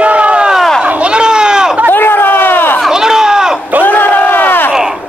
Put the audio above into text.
떠나라! 떠나라! 떠나라! 떠나라!